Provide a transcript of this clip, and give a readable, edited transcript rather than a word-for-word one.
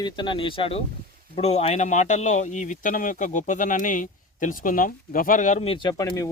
విత్తనాన్ని వేశాడు. ఇప్పుడు ఆయన మాటల్లో ఈ విత్తనం యొక్క గొప్పతనాన్ని తెలుసుకుందాం. గఫార్ గారు, మీరు చెప్పండి, మీ